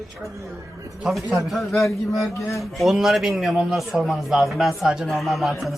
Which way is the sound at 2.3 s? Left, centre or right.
Left.